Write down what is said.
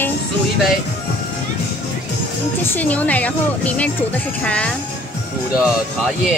15一杯。这是牛奶，然后里面煮的是茶。煮的茶叶。